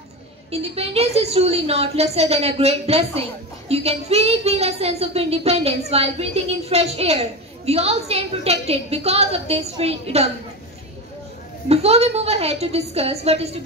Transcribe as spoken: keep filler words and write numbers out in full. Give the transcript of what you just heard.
Independence is truly not lesser than a great blessing. You can freely feel a sense of independence while breathing in fresh air. We all stand protected because of this freedom. Before we move ahead to discuss what is to